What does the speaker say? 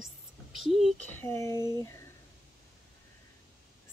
PK.